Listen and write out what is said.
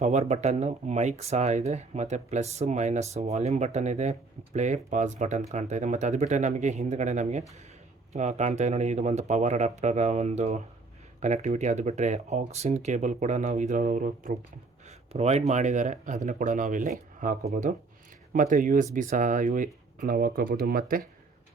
Power button, mic ಸಹ ಇದೆ. ಮತ್ತು plus, minus, volume button ಇದೆ, play, pass button ಕಾಣ್ತಾ ಇದೆ. ಮತ್ತು ಅದು ಬಿಟ್ಟರೆ ನಮಗೆ ಹಿಂದ್ಗಡೆ ನಮಗೆ ಕಾಣ್ತಾ ಇದೆ ನೋಡಿ, ಇದು ಒಂದು ಪವರ್ ಅಡಾಪ್ಟರ್ ಒಂದು ಕನೆಕ್ಟಿವಿಟಿ. ಅದು ಬಿಟ್ಟರೆ ಆಕ್ಸಿನ್ ಕೇಬಲ್ ಕೂಡ ನಾವು ಇದರವರು ಪ್ರೊವೈಡ್ ಮಾಡಿದ್ದಾರೆ. ಅದನ್ನು ಕೂಡ ನಾವಿಲ್ಲಿ ಹಾಕೋಬೋದು. ಮತ್ತು USB ಸಹ ನಾವು ಹಾಕೋಬೋದು. ಮತ್ತು.